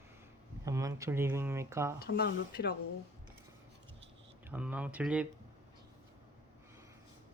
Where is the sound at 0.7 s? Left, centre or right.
Centre.